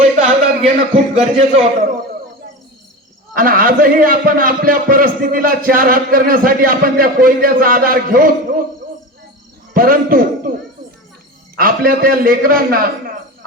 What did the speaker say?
कोयता हातात घेणं खूप गरजेचं होतं. आणि आजही आपण आपल्या परिस्थितीला चार हात करण्यासाठी आपण त्या कोयत्याचा आधार घेऊ, परंतु आपल्या त्या लेकरांना.